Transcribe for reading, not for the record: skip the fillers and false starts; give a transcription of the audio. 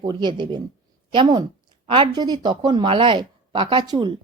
পরিয়ে দেবেন, কেমন? আর যদি তখন মালায় পাকা চুল।